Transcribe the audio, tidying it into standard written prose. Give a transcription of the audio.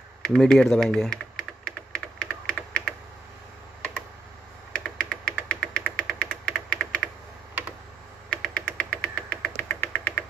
Mediate दबाएंगे।